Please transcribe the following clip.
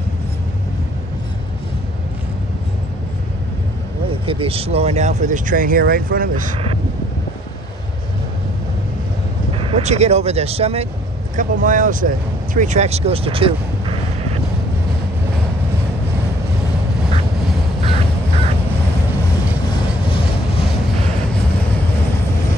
Well, it could be slowing down for this train here right in front of us. Once you get over the summit, a couple miles, the three tracks goes to two.